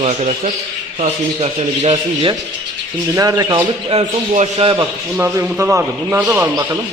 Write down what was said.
Arkadaşlar. Kalsiyum ihtiyaçlarını gidersin diye. Şimdi nerede kaldık? En son bu aşağıya baktık. Bunlarda yumurta vardı. Bunlarda var mı bakalım?